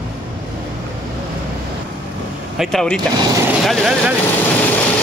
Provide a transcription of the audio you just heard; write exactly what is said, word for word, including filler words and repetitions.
Ahí está ahorita. Dale, dale, dale.